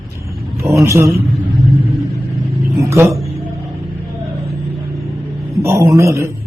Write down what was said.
Pawan sir ఇంకా బాగుండాలి.